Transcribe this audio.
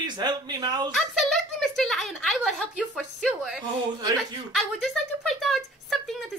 Please help me, Mouse. Absolutely, Mr. Lion. I will help you for sure. Oh, thank you. I would just like to point out something that is